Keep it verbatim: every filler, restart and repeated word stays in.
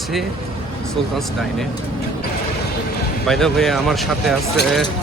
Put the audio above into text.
Sultans ডাইনে। By the way, আমার সাথে আছে।